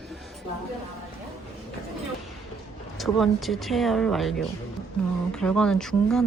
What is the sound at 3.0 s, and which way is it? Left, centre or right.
Speech, centre.